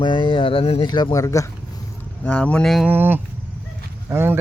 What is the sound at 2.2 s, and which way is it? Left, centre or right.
Speech, centre.